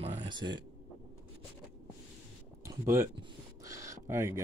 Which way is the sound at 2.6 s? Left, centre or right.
Centre.